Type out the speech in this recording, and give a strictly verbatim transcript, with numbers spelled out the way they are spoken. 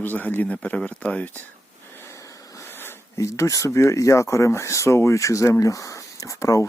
Взагалі не перевертають. Йдуть собі якорем, совуючи землю в праву.